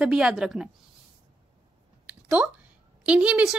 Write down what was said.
भी याद रखना है। तो इनहिबिशन।